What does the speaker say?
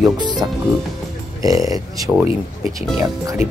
玉作、少林ペチニアカリ。